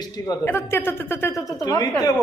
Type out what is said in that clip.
এত তেতো তেতো তেতো তেতো ভাব কেন?